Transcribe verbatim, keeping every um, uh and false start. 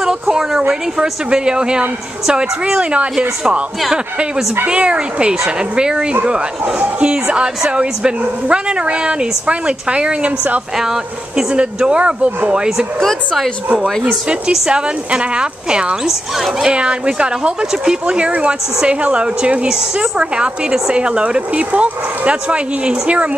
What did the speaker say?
Little corner waiting for us to video him, so it's really not his fault. Yeah. He was very patient and very good. He's uh, so he's been running around. He's finally tiring himself out. He's an adorable boy. He's a good-sized boy. He's fifty-seven and a half pounds, and we've got a whole bunch of people here he wants to say hello to. He's super happy to say hello to people. That's why he, he's here him.